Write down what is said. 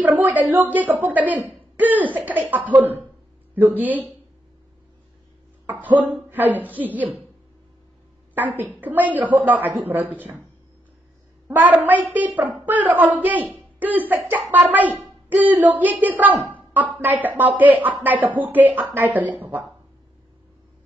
6ដែលលោកយាយកំពុងតែមាន គឺសេចក្តីអត់ធន់។ លោកយាយអត់ធន់ហើយនឹងព្យាយាមតាំងពីក្មេងរហូតដល់អាយុ102ឆ្នាំ។ បារមីទី7របស់លោកយាយគឺសច្ចៈបារមី គឺលោកយាយទៀងត្រង់ អត់ដែលទៅបោកគេ អត់ដែលទៅភូតគេ អត់ដែលទៅលាក់ប្រវត្តិ។